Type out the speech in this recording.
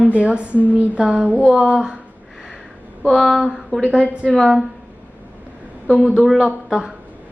되었습니다. 우와, 와, 우리가 했지만 너무 놀랍다.